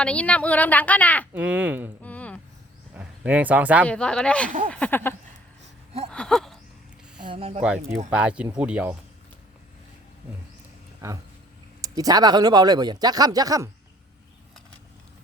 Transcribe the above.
ได้ยินน้ำอือดังๆกันนะ อืม อืม หนึ่งสองสาม เจ๊ซอยก็ได้ เออมันบ่ ก้อยปิวปลากินผู้เดียว เอา อิจฉาบาเขาเนื้อเบาเลยบ่ยันจักคำจักคำ